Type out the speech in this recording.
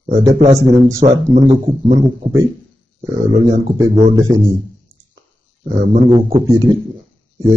Déplacer bi nag, soit mën nga couper, loolu ñaan couper. Boo defee nii, mën nga ko copier tamit. Yooyu.